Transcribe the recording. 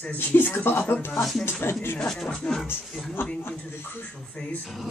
She's got her pants turned round. Is moving into the crucial phase.